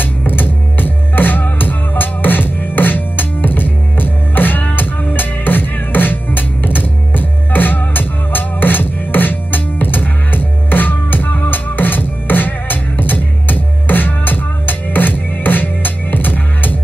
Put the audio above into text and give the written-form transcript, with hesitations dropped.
(no speech)